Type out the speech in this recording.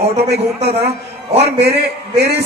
Auto में घूमता था और मेरे।